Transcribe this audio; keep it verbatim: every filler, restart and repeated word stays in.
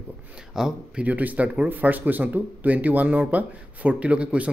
আহক ভিডিঅ'টো ষ্টাৰ্ট কৰোঁ। ফাৰ্ষ্ট কুৱেশ্যনটো টুৱেণ্টি ওৱানৰ পৰা ফৰ্টিলৈকে কুৱেশ্যন।